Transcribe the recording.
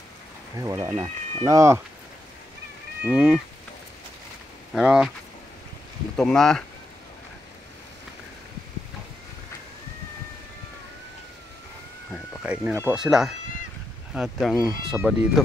Ay, wala na. Ano? Ano? Gutom na. Ay, pakainin na po sila. At ang saba dito.